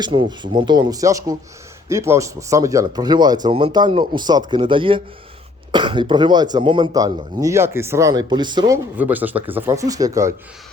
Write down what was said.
Вмонтовану в стяжку і плаваючу саме ідеально. Прогрівається моментально, усадки не дає і прогрівається моментально. Ніякий сраний полістирол, вибачте ж таки за французьке, як кажуть.